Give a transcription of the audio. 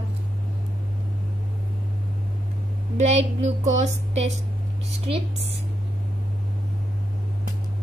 Blood glucose test strips.